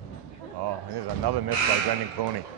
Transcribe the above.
Oh, and there's another miss by Brendan Clooney.